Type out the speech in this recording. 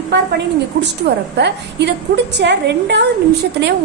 Prepare பண்ணி நீங்கள் குடிச்சிட்டு வரப்ப இதை குடிச்ச ரெண்டாவது நிமிஷத்துலேயே.